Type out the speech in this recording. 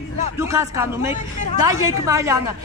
Դուք հասկանում եք, դա Եկմալյանը։